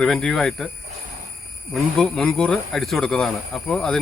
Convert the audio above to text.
പ്രിവെൻറ്റീവായിട്ട് മുൻകൂർ അടിച്ചു കൊടുക്കുന്നതാണ്. അപ്പോൾ അതിന്.